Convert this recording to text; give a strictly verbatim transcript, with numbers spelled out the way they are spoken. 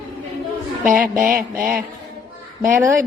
แบแบแบ แบเลย